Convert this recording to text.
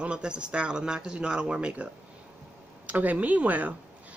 Don't know if that's a style or not, because you know I don't wear makeup. Okay, meanwhile,